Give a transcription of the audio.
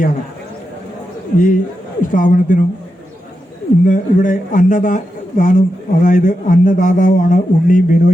ഈ സ്ഥാപനത്തിനും ഇന്ന് ഇവിടെ അന്നദാനം, അതായത് അന്നദാതാവാണ് ഉണ്ണി ബിനോയ്.